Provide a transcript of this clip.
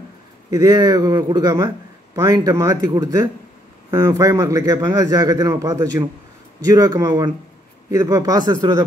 இதே கொடுக்காம பாயிண்ட்டை மாற்றி கொடுத்து 5 மார்க்கில் கேட்பாங்க. அது ஜாக்கிரதையாக நம்ம பார்த்து வச்சுக்கணும். 0, 1 இது இப்போ passes through the.